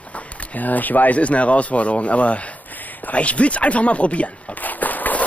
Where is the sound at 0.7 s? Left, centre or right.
Left.